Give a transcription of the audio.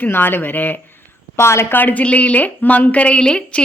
4 വരെ. പാലക്കാട് ജില്ലയിലെ മങ്കരയിലെ.